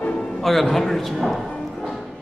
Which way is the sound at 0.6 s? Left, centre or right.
Centre.